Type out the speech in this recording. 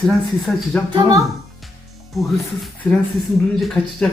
Siren sesi açacağım, tamam mı? Bu hırsız siren sesini duyunca kaçacak.